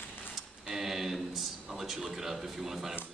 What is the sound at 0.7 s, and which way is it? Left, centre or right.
A man's voice, centre.